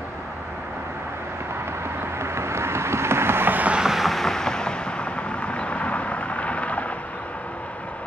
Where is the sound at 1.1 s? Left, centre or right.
Right.